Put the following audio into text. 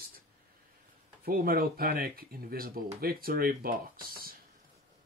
Full Metal Panic Invisible Victory Box.